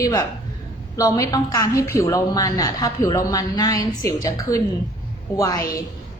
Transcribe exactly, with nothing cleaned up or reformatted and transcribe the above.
แบบ เราไม่ต้องการให้ผิวเรามันอะถ้าผิวเรามันง่ายสิวจะขึ้นไว